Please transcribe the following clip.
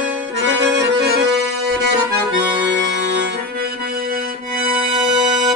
(no speech)